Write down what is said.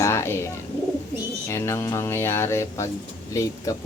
Yan ang mangyayari pag late ka.